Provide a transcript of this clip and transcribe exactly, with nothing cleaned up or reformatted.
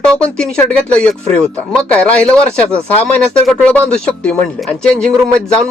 तो पण तीन शर्ट घेतला, एक फ्री होता. मग काय, राहिलं वर्षाचं, सहा महिन्याचं तर गटोळ बांधू शकतोय म्हणले. आणि चेंजिंग रूम मध्ये जाऊन.